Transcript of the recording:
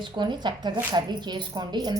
చేసుకొని చక్కగా కర్రీ చేసుకోండి.